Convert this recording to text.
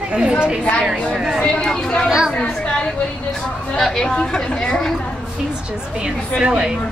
It tastes very good. He's just being silly.